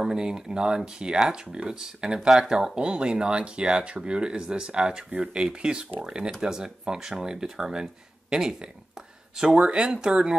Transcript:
Determining non-key attributes, and in fact our only non-key attribute is this attribute AP score, and it doesn't functionally determine anything. So we're in third